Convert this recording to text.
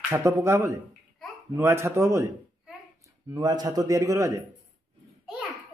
ଛାତ ପକା ହବ ଯେ, ନୂଆ ଛାତ ହବ ଯେ, ନୂଆ ଛାତ ତିଆରି କରିବା ଯେ।